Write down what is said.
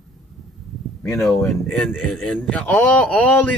You know, and all